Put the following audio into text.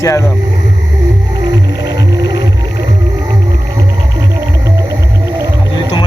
একদম। আর যদি তোমরা।